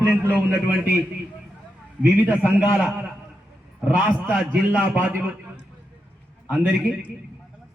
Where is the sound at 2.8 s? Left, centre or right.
Centre.